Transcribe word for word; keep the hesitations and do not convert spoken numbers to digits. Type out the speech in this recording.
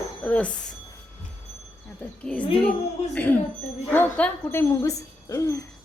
रस. आता केस धुईन. हो का? कुठे मुंगूस?